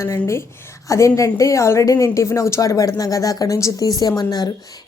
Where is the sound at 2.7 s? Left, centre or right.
Left.